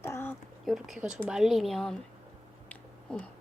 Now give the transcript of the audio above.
딱 이렇게 해가지고 말리면.